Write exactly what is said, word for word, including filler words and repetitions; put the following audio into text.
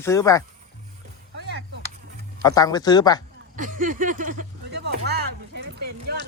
ซื้อไป เขาอยากตก เอาตังค์ไปซื้อไป หนูจะบอกว่าหนูใช้ไม่เป็นยอด